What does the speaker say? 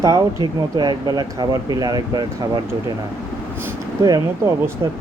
তাও ঠিকমতো একবেলা খাবার পেলে আরেকবেলা খাবার জোটে না। তো এমতো অবস্থা।